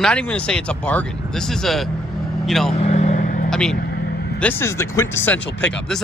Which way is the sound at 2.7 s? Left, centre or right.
Centre.